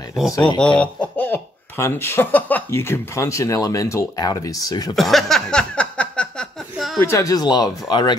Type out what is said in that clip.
So you can punch an elemental out of his suit of armor, which I just love. I reckon.